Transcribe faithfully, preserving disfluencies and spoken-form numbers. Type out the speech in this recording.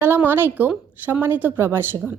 আসসালামু আলাইকুম সম্মানিত প্রবাসীগণ।